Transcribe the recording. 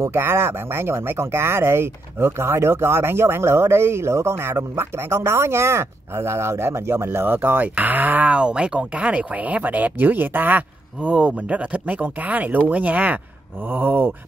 Mua cá đó, bạn bán cho mình mấy con cá đi. Được rồi, bạn vô bạn lựa đi, lựa con nào rồi mình bắt cho bạn con đó nha. Rồi, để mình vô mình lựa coi. Wow, mấy con cá này khỏe và đẹp dữ vậy ta. Ô, mình rất là thích mấy con cá này luôn á nha. Ồ.